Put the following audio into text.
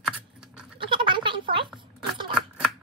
I cut the bottom part in fourths. I'm just gonna go.